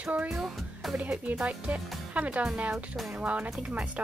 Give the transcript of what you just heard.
Tutorial. I really hope you liked it. I haven't done a nail tutorial in a while, and I think I might start.